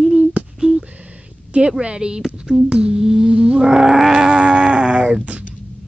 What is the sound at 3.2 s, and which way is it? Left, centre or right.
Whale vocalization, right.